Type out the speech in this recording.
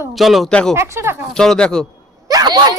চলো দেখো। 100 টাকা। চলো দেখো।